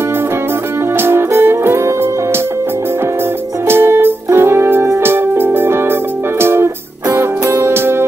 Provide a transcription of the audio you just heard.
(no speech)